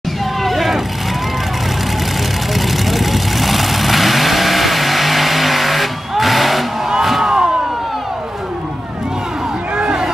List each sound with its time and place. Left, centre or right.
0.4 s vehicle: centre
2.5 s vehicle: centre
6.9 s music: centre
9.8 s a sound: right